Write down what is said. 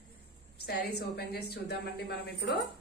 Saris open చేసి చూద్దామండి మనం ఇప్పుడు.